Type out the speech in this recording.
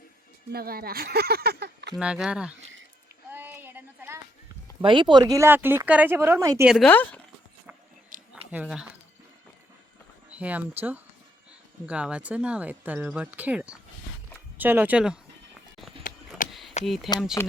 नगारा. नगारा. बाई, पोरगीला क्लिक करायचे बरोबर माहिती आहेत ग. हे बघा, हे आमचं गावाचं नाव आहे तलवटखेड. चलो चलो, इथे आमची.